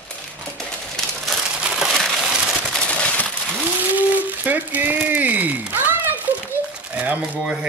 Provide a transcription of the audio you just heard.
Ooh, cookie. Oh, my cookie. And I'm going to go